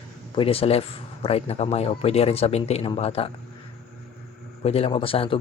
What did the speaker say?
Pwede sa left, right na kamay o pwede rin sa binti ng bata. Pwede lang mabasa ng tubig.